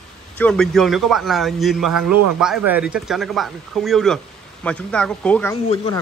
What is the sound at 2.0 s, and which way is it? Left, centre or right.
Speech, right.